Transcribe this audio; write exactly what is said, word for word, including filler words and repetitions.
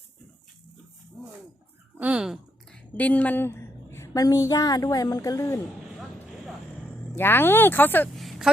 อืม ดินมัน มันมีหญ้าด้วยมันก็ลื่น ยังเขาสเขา